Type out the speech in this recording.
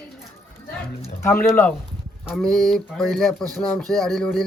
थांबलेलो आहोत. आम्ही पहिल्यापासून आमचे आडील वडील.